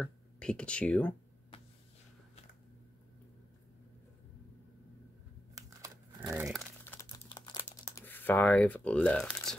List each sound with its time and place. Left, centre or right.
0.0 s speech: centre
5.5 s crumpling: centre
6.4 s speech: centre
6.8 s computer keyboard: centre
8.0 s speech: centre